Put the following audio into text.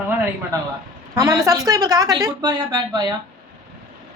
நினைக்க மாட்டாங்களா? ஆமா, நம்ம சப்ஸ்கிரைபருக்கு ஆ காட்டு. குட் பாயா பேட் பாயா?